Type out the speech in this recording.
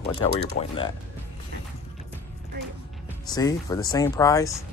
Watch out where you're pointing that. See, for the same price.